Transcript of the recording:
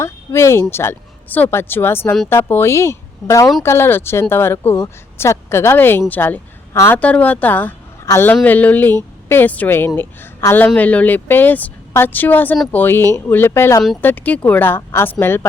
వేయించాలి. సో పచ్చివాసన అంతా పోయి బ్రౌన్ కలర్ వచ్చేంత వరకు చక్కగా వేయించాలి. ఆ తర్వాత అల్లం వెల్లుల్లి పేస్ట్ వేయండి. అల్లం వెల్లుల్లి పేస్ట్ పచ్చివాసన పోయి ఉల్లిపాయలు అంతటికీ కూడా ఆ స్మెల్.